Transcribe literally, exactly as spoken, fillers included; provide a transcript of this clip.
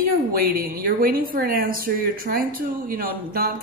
You're waiting. You're waiting for an answer. You're trying to, you know, not